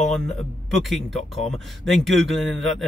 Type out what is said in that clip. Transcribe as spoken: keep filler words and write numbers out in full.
On booking dot com, then Google and